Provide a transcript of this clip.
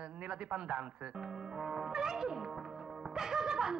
Nella dépendance. Ma lei chi è? Che cosa fanno?